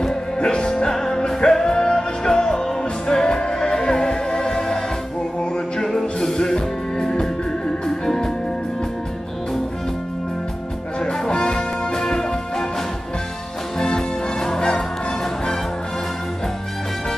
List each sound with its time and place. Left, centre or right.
0.4 s music: left
6.3 s music: left
11.1 s music: left
13.7 s music: left